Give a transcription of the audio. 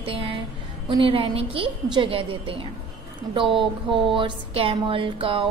हैं, उन्हें रहने की जगह देते हैं। Dog, horse, camel, cow.